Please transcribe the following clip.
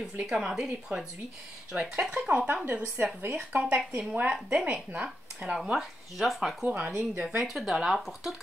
Vous voulez commander les produits, je vais être très très contente de vous servir. Contactez-moi dès maintenant. Alors moi, j'offre un cours en ligne de 28 $ pour toute